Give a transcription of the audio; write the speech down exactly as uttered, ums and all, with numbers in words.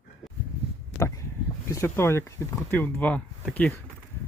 Так, після того, як відкрутив два таких.